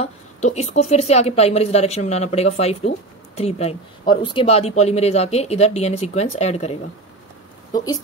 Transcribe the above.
तो इसको फिर से आके प्राइमर इस डायरेक्शन में बनाना पड़ेगा 5 to 3 prime, और उसके बाद ही पॉलीमरेज आके इधर DNA sequence add करेगा। तो इस